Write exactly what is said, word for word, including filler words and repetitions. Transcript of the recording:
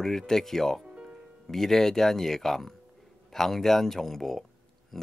어릴 때 기억, 미래에 대한 예감, 방대한 정보.